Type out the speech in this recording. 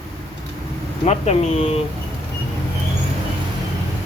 น็อตจะมี